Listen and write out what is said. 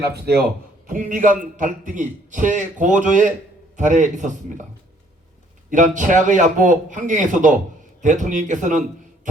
납치되어 북미 간 갈등이 최고조에 달해 있었습니다. 이러한 최악의 안보 환경에서도 대통령님께서는